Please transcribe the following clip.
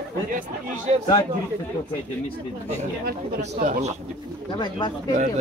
Дай 30 только это мысли. Давай, 25.